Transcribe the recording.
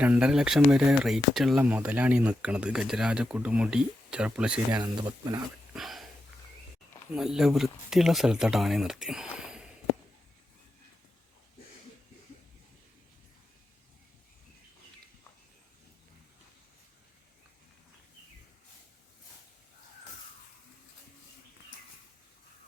2.5 ലക്ഷം വരെ റേറ്റുള്ള മുതലാണ് ഈ നിൽക്കുന്നത്. ഗജരാജ കൊടുമുടി ചെർപ്പുളശ്ശേരി അനന്തപത്മനാഭൻ. നല്ല വൃത്തിയുള്ള സ്ഥലത്താണ് ആനയെ നിർത്തിയത്.